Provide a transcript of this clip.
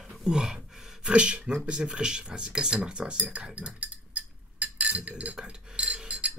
Frisch, ne? Bisschen frisch. Gestern Nacht war es sehr kalt, ne? Sehr, sehr kalt.